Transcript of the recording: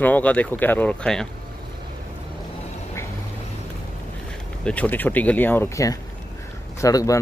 Snow का देखो क्या रो रखा है यहाँ, तो छोटी छोटी गलियां हो रखी हैं, सड़क बन।